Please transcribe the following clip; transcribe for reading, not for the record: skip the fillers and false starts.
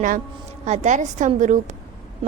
આધારસ્તંભરૂપ.